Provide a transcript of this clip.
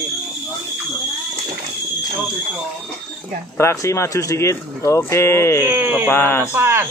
Traksi maju sedikit. Oke, lepas.